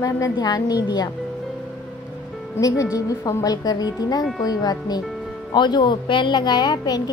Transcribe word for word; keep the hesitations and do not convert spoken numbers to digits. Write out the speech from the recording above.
हमने ध्यान नहीं दिया। देखो जी भी फंबल कर रही थी ना, कोई बात नहीं। और जो पेन लगाया, पेन के।